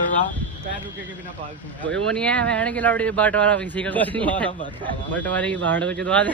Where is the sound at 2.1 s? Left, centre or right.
Centre.